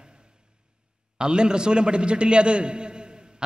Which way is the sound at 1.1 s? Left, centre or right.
Right.